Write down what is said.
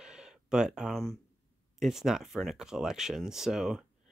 But it's not for a collection, so.